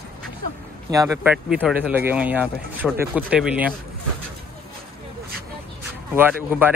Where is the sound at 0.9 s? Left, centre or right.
Centre.